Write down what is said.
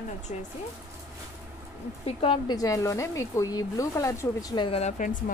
వచ్చేసి పికాక్ డిజైన్లోనే మీకు ఈ బ్లూ కలర్ చూపించలేదు కదా ఫ్రెండ్స్.